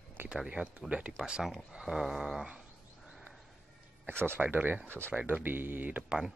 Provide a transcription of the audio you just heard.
Kita lihat udah dipasang axle slider ya, axle slider di depan.